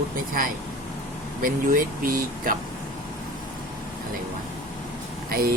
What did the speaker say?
ไม่ใช่ เป็น USB กับ อะไรวะ ไอ